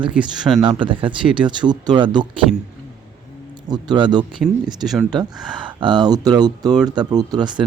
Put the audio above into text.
স্টেশনের নামটা দেখাচ্ছি, এটি হচ্ছে উত্তরা দক্ষিণ। উত্তরা দক্ষিণ স্টেশনটা, উত্তরা উত্তর, তারপর উত্তরা।